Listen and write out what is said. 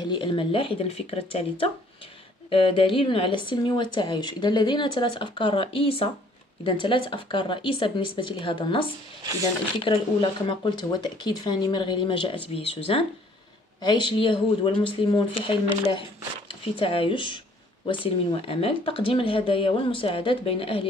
الملاح. إذا الفكرة الثالثة دليل على السلم والتعايش. إذا لدينا ثلاث أفكار رئيسة، إذا ثلاث أفكار رئيسة بالنسبة لهذا النص. إذا الفكرة الأولى كما قلت هو تأكيد فاني مرغي لما جاءت به سوزان، عيش اليهود والمسلمون في حي الملاح في تعايش وسلم وأمل، تقديم الهدايا والمساعدات بين أهل.